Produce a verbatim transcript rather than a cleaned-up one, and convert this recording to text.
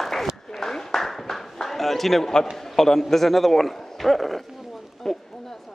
Uh, do you know, uh, hold on, there's another one.